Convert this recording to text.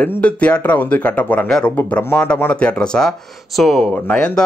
2 தியேட்டராக வந்து கட்ட போகிறாங்க. ரொம்ப பிரம்மாண்டமான தியேட்டர்ஸாக. ஸோ நயன்தாரா.